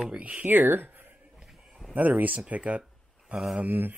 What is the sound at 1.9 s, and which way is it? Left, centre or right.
Speech, right.